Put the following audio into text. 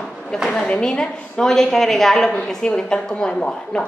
Los genes de mina, no, ya hay que agregarlos porque sí, porque están como de moda. No.